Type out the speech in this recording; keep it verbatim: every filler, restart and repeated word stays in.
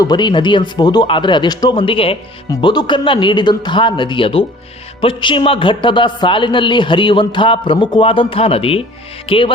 ಬರೀ ನದಿ ಅನ್ಸಬಹುದು, ಆದರೆ ಅದೆಷ್ಟೋ ಮಂದಿಗೆ ಬದುಕನ್ನ ನೀಡಿದಂತಹ ನದಿ ಅದು. ಪಶ್ಚಿಮ ಘಟ್ಟದ ಸಾಲಿನಲ್ಲಿ ಹರಿಯುವಂತಹ ಪ್ರಮುಖವಾದಂತಹ ನದಿ. ಕೇವಲ.